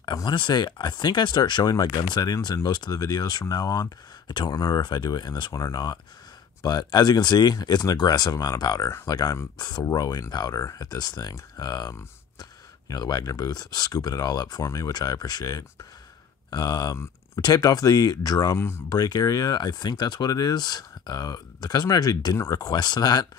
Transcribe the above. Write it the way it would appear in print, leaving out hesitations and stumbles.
I want to say, I think I start showing my gun settings in most of the videos from now on. I don't remember if I do it in this one or not. But as you can see, it's an aggressive amount of powder. Like, I'm throwing powder at this thing. You know, the Wagner booth scooping it all up for me, which I appreciate. We taped off the drum brake area. I think that's what it is. The customer actually didn't request that.